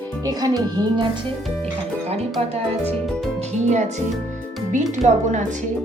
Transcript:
এখানে হিং আছে, এখানে কারি পাতা আছে, ঘি আছে, বিট লবণ আছে।